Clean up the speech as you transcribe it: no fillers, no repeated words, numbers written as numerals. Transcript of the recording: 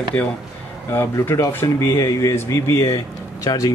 सकते हो। Bluetooth option भी है, USB भी है, चार्जिंग।